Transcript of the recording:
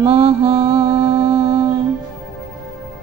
नमः।